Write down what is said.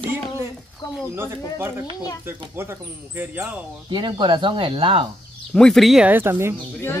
Como y no se comporta como mujer ya, babos. Tiene un corazón helado. Muy fría es también. Muy fría.